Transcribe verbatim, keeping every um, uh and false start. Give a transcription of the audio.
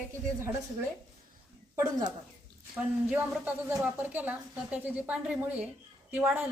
की ते झाडं सगळे पडून जातात. पण जीवामृताचा जर वापर केला तर त्याची जी पांढरी मुळी आहे ती वाढायला.